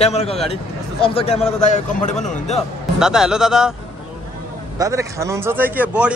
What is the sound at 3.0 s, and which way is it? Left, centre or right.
Speech, centre.